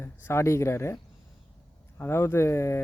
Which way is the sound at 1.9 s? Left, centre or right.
Left.